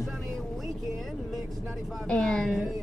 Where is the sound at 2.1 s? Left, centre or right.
Centre.